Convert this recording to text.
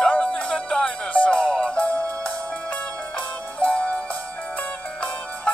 Dorothy the dinosaur.